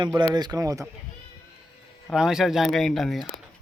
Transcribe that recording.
బుల్లర్ వేసుకుని పోతాం. రామేశ్వర జాంకాయ ఏంటంది.